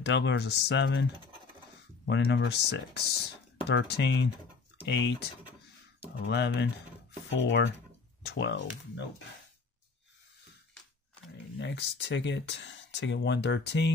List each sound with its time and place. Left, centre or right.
0.0 s speech: left
2.0 s speech: left
11.5 s speech: left